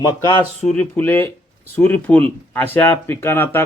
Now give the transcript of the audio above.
मका, सूर्यफूल अशा पिकांना आता.